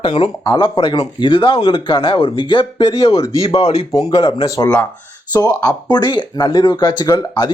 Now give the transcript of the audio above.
அலப்பறைகளும் இதுதான் உங்களுக்கான ஒரு மிகப்பெரிய ஒரு தீபாவளி பொங்கல் அப்படின்னு சொல்லலாம். ஸோ அப்படி நள்ளிரவு காட்சிகள்.